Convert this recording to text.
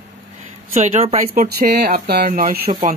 So এটারও price পড়ছে আপনার 950।